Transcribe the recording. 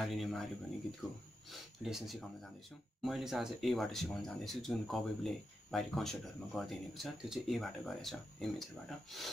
मार्यो मार्यो भन्ने गीतको लेसन सिकाउन जाँदैछु। मैले चाहिँ आज एबाट सिकाउन जाँदैछु, जुन कबीले बाहिर कन्सर्टहरूमा गर्दै हिँडेको छ त्यो चाहिँ एबाट गरेछ, ए मेजरबाट।